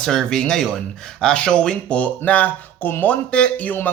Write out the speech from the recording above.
Survey ngayon showing po na kumonte yung